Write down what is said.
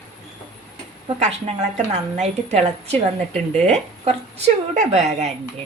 അപ്പോൾ കഷ്ണങ്ങളൊക്കെ നന്നായിട്ട് തിളച്ച് വന്നിട്ടുണ്ട്. കുറച്ചുകൂടെ വേകാനുണ്ട്.